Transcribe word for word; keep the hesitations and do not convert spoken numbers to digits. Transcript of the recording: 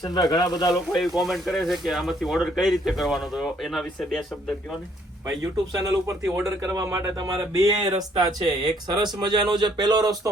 કિશનભાઈ, ઘણા બધા લોકો એવી કોમેન્ટ કરે છે કે આમાંથી ઓર્ડર કઈ રીતે કરવાનો, તો એના વિશે બે શબ્દ કયો ને. ભાઈ, યુટ્યુબ ચેનલ ઉપરથી ઓર્ડર કરવા માટે તમારે બે રસ્તા છે. એક સરસ મજાનો જે પેલો રસ્તો.